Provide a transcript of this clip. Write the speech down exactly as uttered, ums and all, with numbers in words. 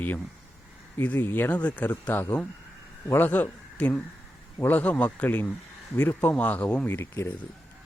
இது எனது கருத்தாகவும் உலகத்தின் உலக மக்களின் விருப்பமாகவும் இருக்கிறது.